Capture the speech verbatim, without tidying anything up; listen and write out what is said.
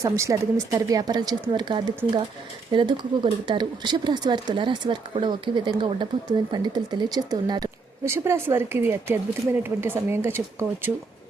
సమస్యలు అధిగమిస్తారు. వ్యాపారాలు చేస్తున్న వారికి ఆర్థికంగా నిలదొక్కుకోగలుగుతారు. వృషభ రాశి వారి తులారాశి వారికి కూడా ఒకే విధంగా ఉండబోతుందని పండితులు తెలియజేస్తూ ఉన్నారు. వృషభ రాశి వారికి ఇది అతి అద్భుతమైనటువంటి సమయంగా చెప్పుకోవచ్చు.